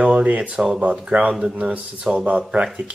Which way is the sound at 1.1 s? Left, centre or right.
Right.